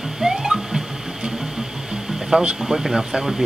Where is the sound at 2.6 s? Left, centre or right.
Centre.